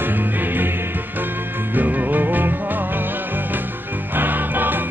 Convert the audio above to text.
Your heart.